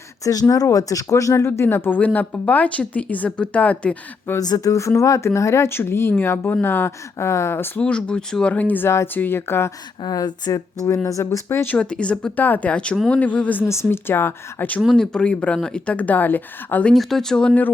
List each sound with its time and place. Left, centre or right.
0.3 s speech: left
1.5 s speech: left
2.0 s speech: left
4.4 s speech: left
7.8 s speech: centre
8.5 s speech: left
10.1 s speech: left
11.2 s speech: left
11.8 s speech: centre
13.7 s speech: left
14.1 s speech: left
14.9 s speech: centre; by 16.8 s left
16.9 s speech: centre